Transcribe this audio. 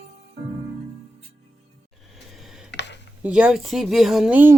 Я в цій біганині.